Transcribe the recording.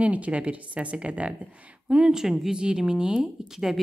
2-də 1 hissəsi qədərdir. Bunun üçün 120-ni 2-də 1.